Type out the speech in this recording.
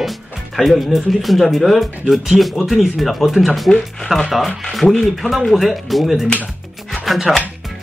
달려있는 수직 손잡이를 요 뒤에 버튼이 있습니다. 버튼 잡고 왔다 갔다 본인이 편한 곳에 놓으면 됩니다. 탄창.